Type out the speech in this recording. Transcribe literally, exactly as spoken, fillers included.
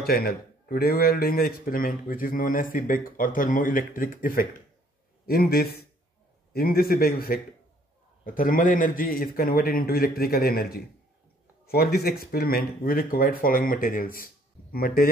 Channel. Today we are doing an experiment which is known as Seebeck or thermoelectric effect. In this, in this Seebeck effect, thermal energy is converted into electrical energy. For this experiment, we required following materials. Material.